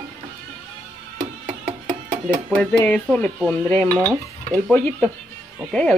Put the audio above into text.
Después de eso le pondremos el pollito, ¿ok?